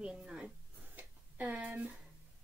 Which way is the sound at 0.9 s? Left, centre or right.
Right.